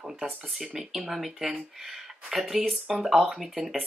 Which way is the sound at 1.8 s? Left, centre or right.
Centre.